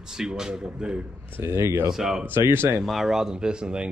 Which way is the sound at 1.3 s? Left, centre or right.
Right.